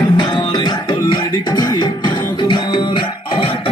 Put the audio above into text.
मारे ओ लड़की आंख मारे।